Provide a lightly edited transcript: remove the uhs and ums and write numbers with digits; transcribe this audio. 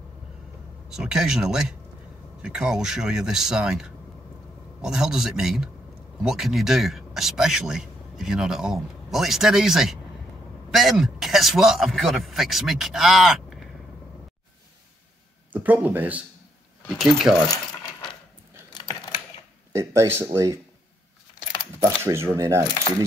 So occasionally, your car will show you this sign. What the hell does it mean? And what can you do, especially if you're not at home? Well, it's dead easy. Bim! Guess what? I've got to fix my car. The problem is your key card. It basically, the battery's running out, so you need